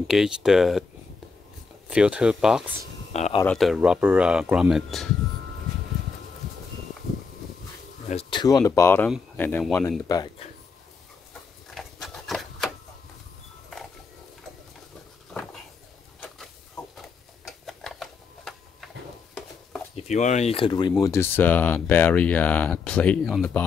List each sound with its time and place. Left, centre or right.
0.0 s speech: centre
1.9 s speech: centre
3.1 s speech: left
3.4 s speech: centre
8.1 s speech: left
11.7 s a sound: centre
15.3 s a sound: centre
17.5 s tick-tock: centre
20.0 s speech: left; by 23.6 s centre